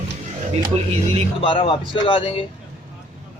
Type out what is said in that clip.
बिल्कुल इजीली दोबारा वापस लगा देंगे।